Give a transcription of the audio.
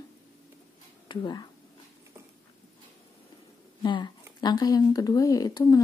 2. Nah, langkah yang kedua yaitu